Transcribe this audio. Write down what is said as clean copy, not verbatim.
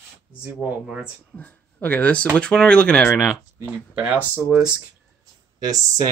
The Walmart. Okay, this which one are we looking at right now? The Basilisk.